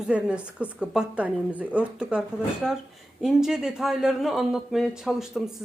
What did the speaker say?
Üzerine sıkı sıkı battaniyemizi örttük arkadaşlar. İnce detaylarını anlatmaya çalıştım size.